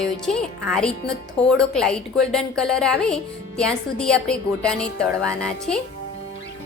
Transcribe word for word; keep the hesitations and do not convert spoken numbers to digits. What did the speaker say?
છે. આ રીતનો થોડોક light golden colour આવે ત્યાં સુધી આપણે ગોટાને તળવાના છે.